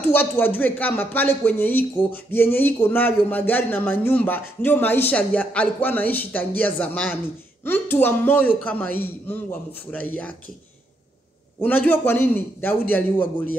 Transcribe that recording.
Tu watu wajue kama pale kwenye iko vyenye iko navyo magari na manyumba ndio maisha alikuwa anaishi tangia zamani. Mtu wa moyo kama hii, Mungu amfurahi yake. Unajua kwa nini Daudi aliua Goliathi?